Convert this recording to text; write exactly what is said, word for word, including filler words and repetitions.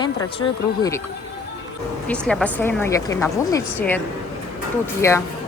Він працює круглий рік. Після басейну, який на вулиці, тут є.